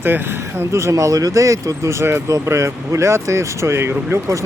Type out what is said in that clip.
Дуже мало людей, тут дуже добре гуляти, що я і роблю кожного.